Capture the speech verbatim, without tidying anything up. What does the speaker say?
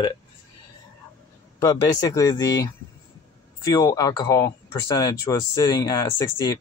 It. But basically the fuel alcohol percentage was sitting at sixty-eight.